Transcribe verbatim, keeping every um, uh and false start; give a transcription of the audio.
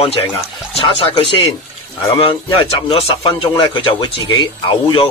淨啊，擦一擦佢先。啊咁樣，因為浸咗十分鐘咧，佢就會自己嘔咗。